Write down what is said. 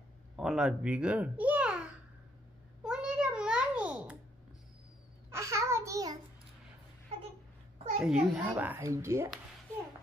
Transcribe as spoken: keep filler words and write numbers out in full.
All are bigger? Yeah. We need the money. I have idea. How to collect the Hey, you have money. Idea? Yeah.